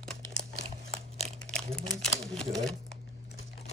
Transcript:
It might still be good.